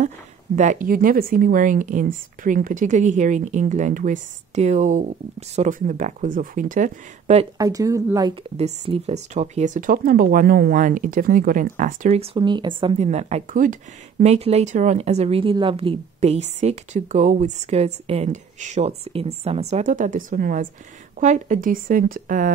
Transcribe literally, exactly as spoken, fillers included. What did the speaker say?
that you'd never see me wearing in spring, particularly here in England. We're still sort of in the backwards of winter, but I do like this sleeveless top here. So top number one oh one, it definitely got an asterisk for me as something that I could make later on as a really lovely basic to go with skirts and shorts in summer. So I thought that this one was quite a decent uh,